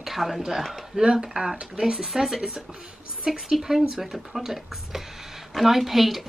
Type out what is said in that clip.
Calendar. Look at this. It says it's £60 worth of products and I paid